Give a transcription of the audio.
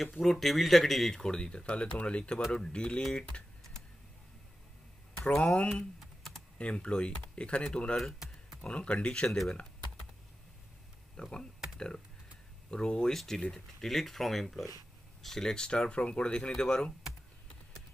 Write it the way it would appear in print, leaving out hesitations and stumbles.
পুরো টেবিলটাকে ডিলিট করে দিতে, তাহলে তোমরা লিখতে পারো delete from employee. এখানে তোমরা আর কোনো কন্ডিশন দেবে না, তখন এটা row is deleted. Delete from employee, select star from করে দেখে নিতে পারো।